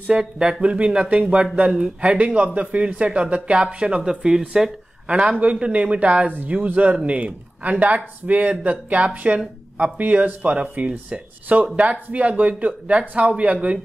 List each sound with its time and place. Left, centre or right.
0.2 s speech: centre
4.0 s speech: centre